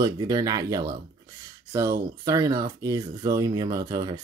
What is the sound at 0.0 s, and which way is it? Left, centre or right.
Speech, centre.